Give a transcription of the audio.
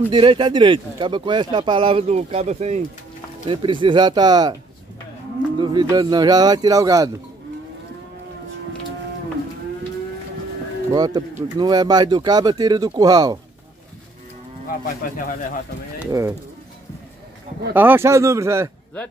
Direito é direito. O caba conhece na palavra do caba sem precisar tá duvidando não. Já vai tirar o gado. Bota, não é mais do caba, tira do curral. O rapaz vai levar também aí. É. Arrocha o número, Zé.